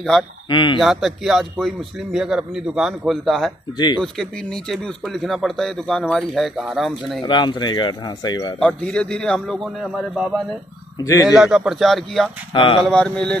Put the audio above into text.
घाट। यहाँ तक कि आज कोई मुस्लिम भी अगर अपनी दुकान खोलता है तो उसके भी नीचे भी उसको लिखना पड़ता है ये दुकान हमारी है कहाँ, राम सनेही। राम सनेही घाट, हाँ सही बात। और धीरे धीरे हम लोगों ने, हमारे बाबा ने मेला का प्रचार किया, मंगलवार मेले।